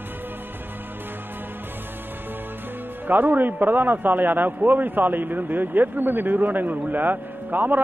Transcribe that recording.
கரூரில் பிரதான சாலையான கோவை சாலையிலிருந்து ஏற்றுமதி நிறுவனங்கள் உள்ள காமராஜ்.